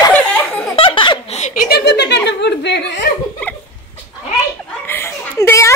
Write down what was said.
ಇದ ಕೂತ ಕಂಡು ಬಿಡ್ತೇನೆ.